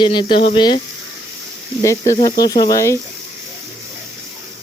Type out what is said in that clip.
নিতে হবে। দেখতে থাকো সবাই।